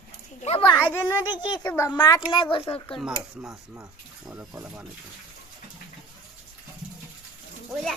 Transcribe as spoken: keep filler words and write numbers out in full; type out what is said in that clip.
বাজে নদী কি মাছ না গোসল করবে? মাছ মাছ মাছ ওরা কলা বানাইছে। ওই।